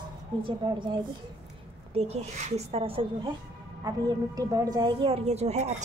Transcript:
नीचे बैठ जाएगी। देखिए इस तरह से जो है अभी ये मिट्टी बैठ जाएगी और ये जो है।